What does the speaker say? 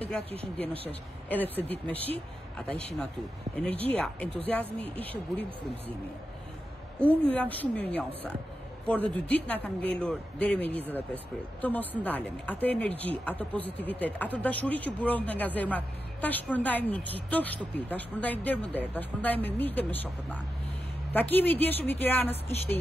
Gratë që ishin dje në shesh, edhe pse ditë me shi, ata ishin aty. Energjia, entuziazmi ishte burim frymëzimi. Unë ju jam shumë mirënjohëse, por dhe dy ditë na kanë ngelur deri me 25 prill. Të mos ndalemi, atë energji, atë pozitivitet, atë dashuri që buronte nga zemrat, ta shpërndajmë në çdo shtëpi, ta shpërndajmë derë më derë, ta shpërndajmë me miqtë dhe me shokët tanë. Takimi i djeshëm i Tiranës ishte.